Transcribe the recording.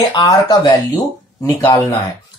Are का value निकालना है।